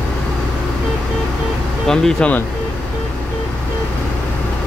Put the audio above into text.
关闭车门。